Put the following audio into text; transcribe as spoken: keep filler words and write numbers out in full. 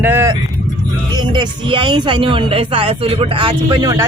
എന്റെ ഷിയായും സനു ഉണ്ട്, സുലുക്കുട്ട ആച്ചിപ്പനും ഉണ്ട്.